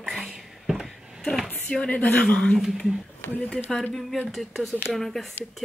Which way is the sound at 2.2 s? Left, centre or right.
Left.